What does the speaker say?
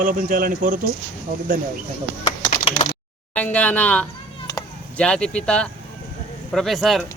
అవలంబించాలని కోరుతూ ధన్యవాదాలు. తెలంగాణ జాతిపిత ప్రొఫెసర్.